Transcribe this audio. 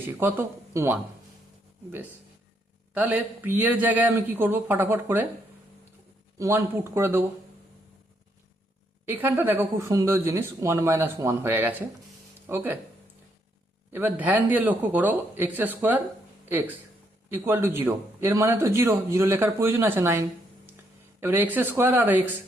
কত? ওয়ান। বেশ, তাহলে পি এর জায়গায় আমি কি করব? ফটাফট করে ওয়ান পুট করে দেবো। এখানটা দেখো, খুব সুন্দর জিনিস, one minus one হয়ে গেছে। ওকে, এবার ধ্যান দিয়ে লক্ষ্য করো, x square x equal to zero, এর মানে তো জিরো, জিরো লেখার প্রয়োজন আছে নাইন। এবার এক্স স্কোয়ার আর এক্স।